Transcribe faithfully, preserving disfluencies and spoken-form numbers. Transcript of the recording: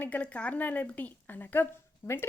గల కారణాలు ఏమిటి అనగా వెంటనే.